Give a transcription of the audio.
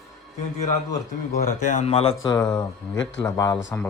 ती म्हणते रातभर तुम्ही घरात आहे आणि मलाच एकटीला बाळाला सांभाळ.